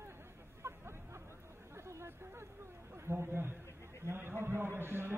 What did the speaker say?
Donc, il y a un tremplin.